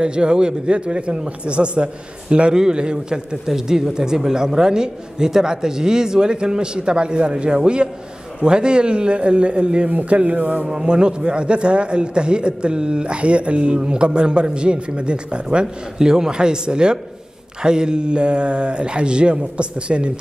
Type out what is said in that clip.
الجهوية بالذات، ولكن من اختصاص l'ARRU اللي هي وكالة التجديد والتهذيب العمراني، اللي تبع التجهيز ولكن ماشي تبع الإدارة الجهوية. وهذه اللي منوط بعهدتها تهيئة الاحياء المبرمجين في مدينة القيروان، اللي هما حي السلام، حي الحجام والقسط الثاني.